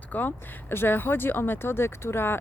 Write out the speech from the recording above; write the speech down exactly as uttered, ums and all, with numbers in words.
Że chodzi o metodę, która